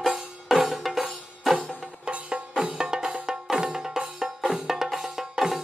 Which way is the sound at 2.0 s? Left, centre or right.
Right.